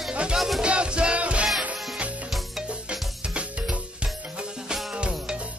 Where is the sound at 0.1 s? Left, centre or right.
Right.